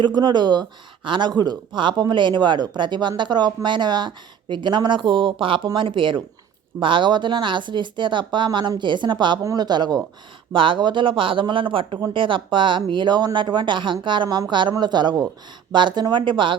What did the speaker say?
నిర్గుణుడు అనఘుడు, పాపము లేనివాడు. ప్రతిబంధక రూపమైన విఘ్నమునకు పాపమని పేరు. భాగవతులను ఆశ్రయిస్తే తప్ప మనం చేసిన పాపములు తొలగవు. భాగవతుల పాదములను పట్టుకుంటే తప్ప మీలో ఉన్నటువంటి అహంకార మమకారములు తొలగవు. భరతుని వంటి.